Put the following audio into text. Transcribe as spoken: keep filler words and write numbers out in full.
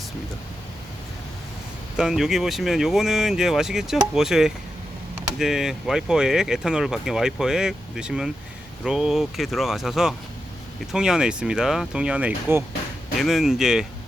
있습니다. 일단 여기 보시면 요거는 이제 와시겠죠? 워셔액, 이제 와이퍼액, 에탄올을 바뀐 와이퍼액 넣으시면 이렇게 들어가셔서 이 통이 안에 있습니다. 통이 안에 있고 얘는 이제.